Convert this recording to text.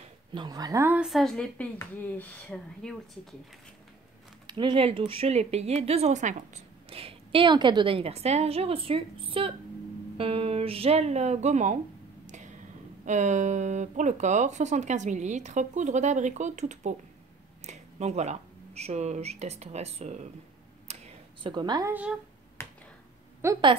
Donc voilà, ça je l'ai payé. Il est où le ticket? Le gel douche, je l'ai payé 2,50 €. Et en cadeau d'anniversaire, j'ai reçu ce gel gommant pour le corps, 75 ml, poudre d'abricot toute peau. Donc voilà, je testerai ce gommage. On passe.